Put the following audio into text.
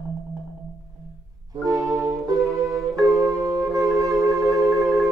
(no speech)